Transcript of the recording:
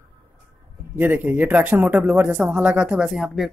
ये देखिए, ये traction motor blower जैसा वहाँ लगा था वैसे यहाँ पे भी एक।